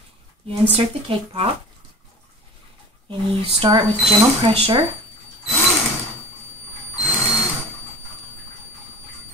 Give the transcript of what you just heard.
You insert the cake pop and you start with gentle pressure.